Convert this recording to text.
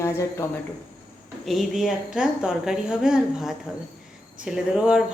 পেঁয়াজ আর টমেটো, এই দিয়ে একটা তরকারি হবে আর ভাত হবে। ছেলেদেরও আর।